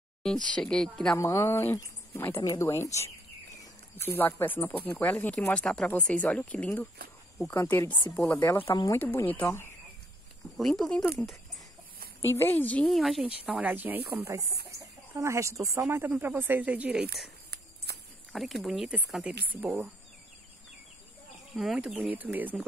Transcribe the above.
Gente, cheguei aqui na mãe. A mãe tá meio doente. Estive lá conversando um pouquinho com ela e vim aqui mostrar pra vocês. Olha que lindo o canteiro de cebola dela. Tá muito bonito, ó. Lindo, lindo, lindo. E verdinho, ó, gente. Dá uma olhadinha aí como tá esse... Tá na resta do sol, mas tá dando pra vocês ver direito. Olha que bonito esse canteiro de cebola. Muito bonito mesmo.